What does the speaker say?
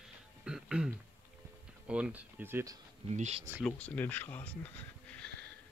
Und ihr seht, nichts los in den Straßen.